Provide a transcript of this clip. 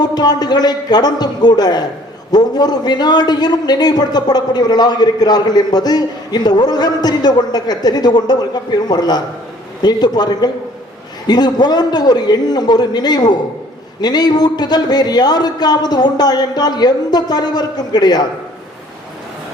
நூற்றாண்டுகளை கடந்தும் கூட ஒவ்வொரு வினாடியிலும் நினைவுபடுத்தப்படக்கூடியவர்களாக இருக்கிறார்கள் என்பது இந்த உலகம் தெரிந்து கொண்ட ஒரு மிகப்பெரும் வரலாறு. நினைத்து பாருங்கள். இது போன்ற ஒரு எண்ணம், ஒரு நினைவூட்டுதல் வேறு யாருக்காவது உண்டா என்றால் எந்த தலைவருக்கும் கிடையாது.